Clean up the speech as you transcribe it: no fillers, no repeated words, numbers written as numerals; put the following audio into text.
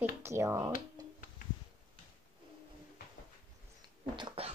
Fick jag.